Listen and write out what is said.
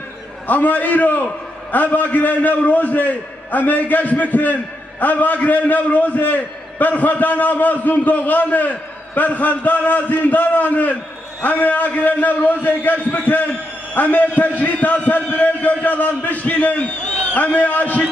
Ama îro ev agirê Newrozê em ê geş bikin. Ev agirê Newrozê berxwedana Mazlûm Dogan e, berxwedana zîndanan in. Em ê agirê Newrozê geş bikin. Em ê tecrîta ser Birêz Ocalan bişkînin. Em ê aşî.